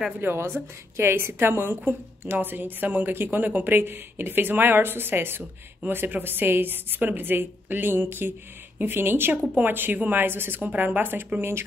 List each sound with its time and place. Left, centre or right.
0.2 s a woman's voice: right